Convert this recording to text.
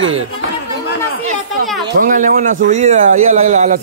Pónganle una subida ahí a la.